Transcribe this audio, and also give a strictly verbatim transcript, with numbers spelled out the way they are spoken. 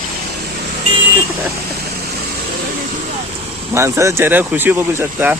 माणसाच्या चेहऱ्यावर खुशी बघू शकता.